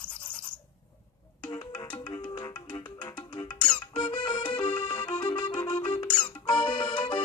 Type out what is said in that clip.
(no speech)